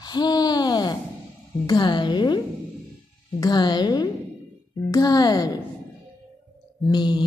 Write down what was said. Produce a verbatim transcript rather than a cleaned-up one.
है। घर घर घर। में।